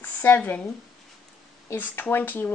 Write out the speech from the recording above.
7 is 21.